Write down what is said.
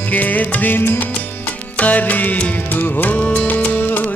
के दिन करीब हो।